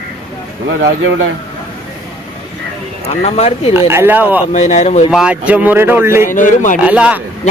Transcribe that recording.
നിങ്ങളെ രാജ്യം എവിടെ? അണ്ണന്മാർക്ക് 20,000 അല്ല, 19,000 വാച്ചമുറിയുടെ ഉള്ളിൽ ഒരു മടി. അല്ല.